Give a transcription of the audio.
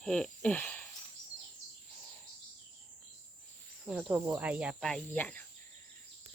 ထိၣ်ဘိအယၤပာ်ယၤနီၤ.